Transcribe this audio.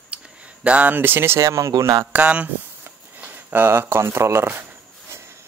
Dan di sini saya menggunakan controller.